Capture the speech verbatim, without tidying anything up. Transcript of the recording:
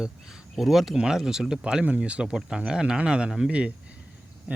ஒரு வாரத்துக்கு மழை இருக்குன்னு சொல்லிட்டு பாலிமர் நியூஸில் போட்டாங்க. நானும் அதை நம்பி.